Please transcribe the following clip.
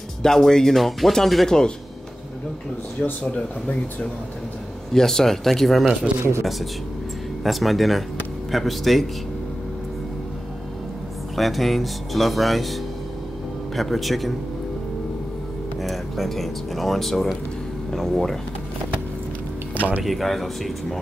That way, you know. What time do they close? They don't close. Just order. I can bring it to the one at any time. Yes, sir. Thank you very much, Mr. Message. That's my dinner. Pepper steak, plantains, jollof rice, pepper chicken, and plantains, and orange soda, and a water. I'm out of here, guys. I'll see you tomorrow.